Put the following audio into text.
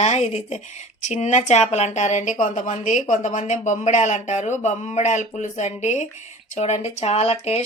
ఇది చిన్న చేపలు అంటారండి కొంతమంది, కొంతమంది బొంబడాలు అంటారు. బొంబడాల పులుసు అండి. చూడండి, చాలా టేస్ట్.